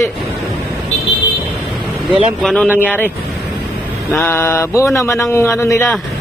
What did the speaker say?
Hindi alam kung anong nangyari. Na buo naman ang ano nila.